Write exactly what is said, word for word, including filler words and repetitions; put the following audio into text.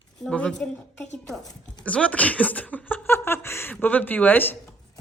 Bo No bo wy- jestem taki to. Słodki jestem. Bo wypiłeś.